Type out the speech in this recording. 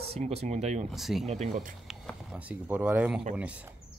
551. Sí. No tengo otro. Así que probaremos con esa.